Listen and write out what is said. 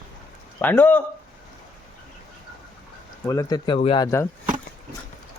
पांडू ओळखतात का बघूया आता.